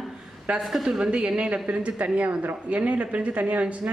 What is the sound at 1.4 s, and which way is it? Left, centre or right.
Speech, right.